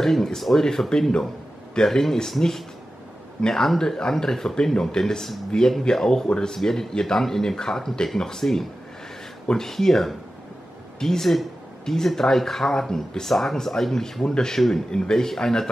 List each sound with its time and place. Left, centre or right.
0.0 s speech: centre
3.3 s speech: centre